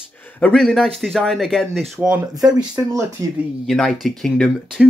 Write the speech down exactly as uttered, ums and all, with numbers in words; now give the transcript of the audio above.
A really nice design again, this one, very similar to the United Kingdom two.